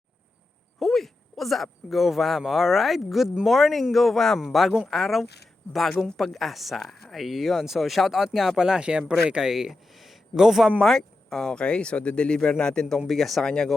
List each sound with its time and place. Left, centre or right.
0.8 s speech: centre
10.8 s speech: centre
13.1 s speech: centre